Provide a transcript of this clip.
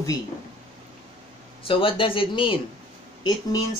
So what does it mean? It means